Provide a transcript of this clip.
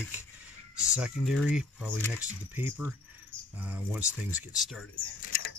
Secondary, probably next to the paper, once things get started.